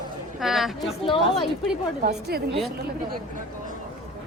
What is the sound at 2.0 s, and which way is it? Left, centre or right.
Speech, right.